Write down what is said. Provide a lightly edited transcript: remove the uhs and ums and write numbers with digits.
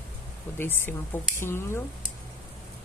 Vou descer um pouquinho.